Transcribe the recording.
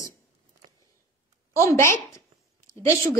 Umbeɛd, d acu